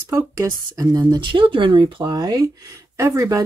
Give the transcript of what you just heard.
Pocus. And then the children reply, everybody.